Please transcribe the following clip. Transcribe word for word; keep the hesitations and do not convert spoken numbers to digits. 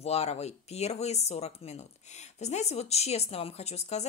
Уваровой. Первые сорок минут. Вы знаете, вот честно вам хочу сказать,